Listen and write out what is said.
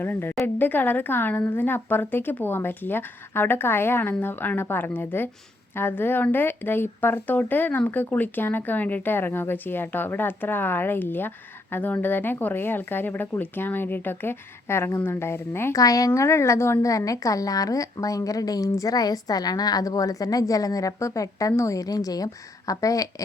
Red colour കാണുന്നതിന് അപ്പുറത്തേക്ക് പോകാൻ പറ്റില്ല, അവിടെ കയാണെന്ന് ആണ് പറഞ്ഞത്. അതുകൊണ്ട് ഇതാ ഇപ്പുറത്തോട്ട് നമുക്ക് കുളിക്കാനൊക്കെ വേണ്ടിയിട്ട് ഇറങ്ങുകയൊക്കെ ചെയ്യാം കേട്ടോ. ഇവിടെ അത്ര ആഴമില്ല, അതുകൊണ്ട് തന്നെ കുറേ ആൾക്കാർ ഇവിടെ കുളിക്കാൻ വേണ്ടിയിട്ടൊക്കെ ഇറങ്ങുന്നുണ്ടായിരുന്നേ. കയങ്ങളുള്ളത് കൊണ്ട് തന്നെ കല്ലാറ് ഭയങ്കര ഡേഞ്ചറായ സ്ഥലമാണ്. അതുപോലെ തന്നെ ജലനിരപ്പ് പെട്ടെന്ന് ഉയരുകയും ചെയ്യും. അപ്പോൾ